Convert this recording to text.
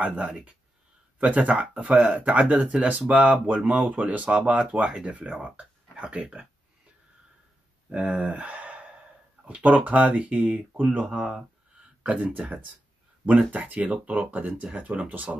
ذلك. فتعددت الأسباب والموت والإصابات واحدة في العراق حقيقة. الطرق هذه كلها قد انتهت، بنى التحتية للطرق قد انتهت ولم تصلح.